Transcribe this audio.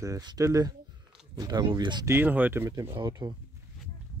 Stelle und da, wo wir stehen heute mit dem Auto.